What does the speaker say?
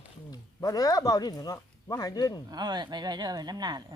บ่เด้อบ่ดิ้นเนาะบ่ให้ดิ้น เอาไปไปเด้อไปน้ำหนา